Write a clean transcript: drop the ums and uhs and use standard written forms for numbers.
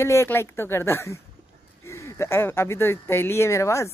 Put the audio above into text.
लिए एक लाइक तो कर दो। तो अभी तो थैली है मेरे पास।